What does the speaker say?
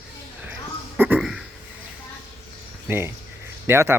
นี่ เดี๋ยวถ้า